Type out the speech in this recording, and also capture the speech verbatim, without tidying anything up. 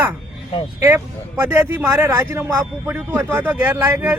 એ પદેથી મારે રાજીનામું આપવું પડ્યું હતું અથવા તો ગેરલાયક.